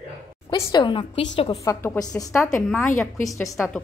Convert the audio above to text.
Questo è un acquisto che ho fatto quest'estate, mai acquisto è stato.